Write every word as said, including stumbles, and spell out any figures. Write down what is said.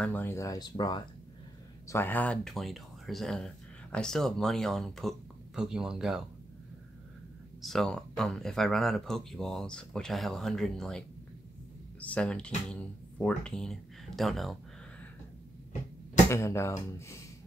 Money that I brought. So I had twenty dollars, and I still have money on po Pokemon Go. So, um, if I run out of Pokeballs, which I have a hundred and like seventeen, fourteen, don't know. And, um,